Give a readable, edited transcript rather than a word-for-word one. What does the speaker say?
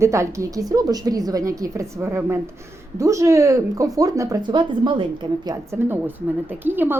Детальки якісь робиш, врізування, який фрагмент, дуже комфортно працювати з маленькими п'яльцями. Ну, ось у мене такі є.